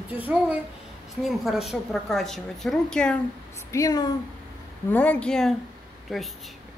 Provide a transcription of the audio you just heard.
Тяжелый, с ним хорошо прокачивать руки, спину, ноги. То есть.